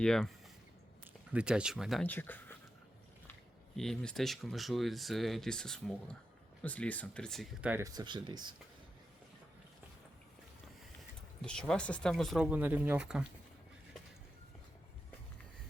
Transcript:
Є дитячий майданчик, і містечко межує з лісосмугою. Ну, з лісом, 30 гектарів — це вже ліс. Дощова система зроблена, лівньовка.